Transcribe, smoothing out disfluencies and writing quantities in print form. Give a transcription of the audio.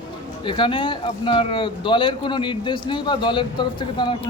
এখানে আপনার দলের কোনো নির্দেশ নেই বা দলের তরফ থেকে তার কোনো।